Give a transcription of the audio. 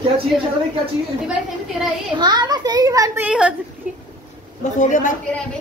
क्या चाहिए शायद भाई, क्या चाहिए? भाई तेरा ही। हाँ बस यही बात तो यही हो सकती। बस हो गया भाई।